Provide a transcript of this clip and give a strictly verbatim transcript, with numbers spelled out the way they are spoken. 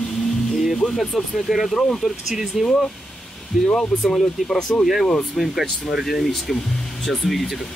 И выход, собственно, к аэродрому только через него. Перевал бы самолет не прошел, я его с моим качеством аэродинамическим, сейчас увидите, как.